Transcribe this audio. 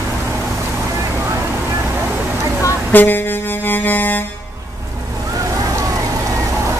(no speech)